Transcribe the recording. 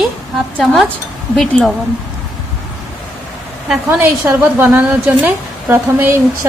Half চামচ bit লবণ। এখন এই শরবত বানানোর জন্য প্রথমে এই মিক্সার।